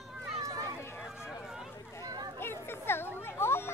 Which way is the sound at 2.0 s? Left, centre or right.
Right.